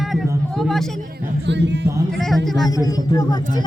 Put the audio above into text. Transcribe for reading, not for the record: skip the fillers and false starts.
ও বসেনি। এটাই হচ্ছে।